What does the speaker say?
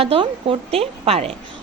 করতে পারে।